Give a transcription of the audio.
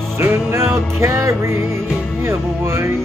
Soon they'll carry him away.